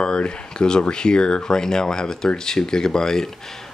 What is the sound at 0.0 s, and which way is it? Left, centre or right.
Speech, left.